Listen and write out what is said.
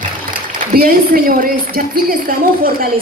Bien, señores, ya sí que estamos fortaleciendo.